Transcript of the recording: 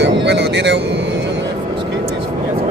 Bueno, tiene un